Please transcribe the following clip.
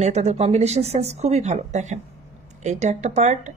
তাদের combination sense খুবই ভালো। দেখেন এইটা একটা পার্ট।